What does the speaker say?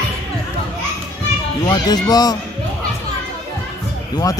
You want this ball? You want